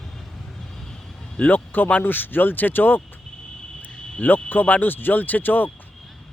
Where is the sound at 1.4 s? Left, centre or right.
Left.